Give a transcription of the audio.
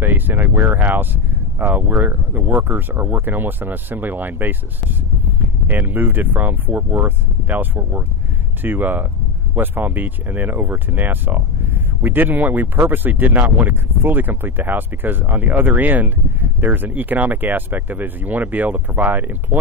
Space in a warehouse where the workers are working almost on an assembly line basis, and moved it from Fort Worth, Dallas-Fort Worth, to West Palm Beach and then over to Nassau. We purposely did not want to fully complete the house because on the other end there's an economic aspect of it. Is you want to be able to provide employment.